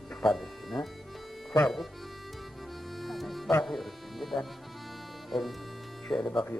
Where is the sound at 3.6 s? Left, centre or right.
Centre.